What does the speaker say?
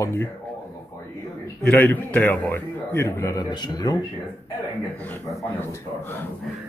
Nű. Ráírjuk, hogy tejavaj. Írjuk rá rendesen, jó? Elengedhetetlen anyagot tartalmaznak.